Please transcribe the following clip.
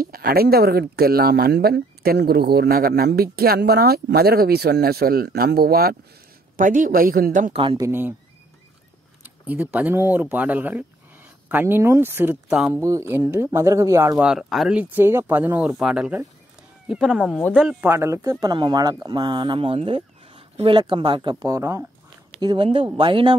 அடைந்தவர்கட்கெல்லாம் அன்பன் தென்குருகூர் நகர் நம்பிக்கை அன்பனாய் மதுரகவி சொன்ன சொல் நம்புவார் பதி வைகுந்தம் காண்பினே. இது 11 பாடல்கள். கண்ணினுன் சிறுத்தாம்பு என்று மதுரகவி ஆழ்வார் அருளி செய்த 11 பாடல்கள். இப்போ நம்ம முதல் பாடலுக்கு இப்போ நம்ம வந்து விளக்கம் பார்க்க போகிறோம். இது வந்து வைணவ.